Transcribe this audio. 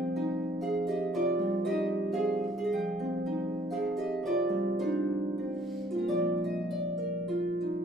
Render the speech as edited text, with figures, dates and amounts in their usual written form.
(no speech)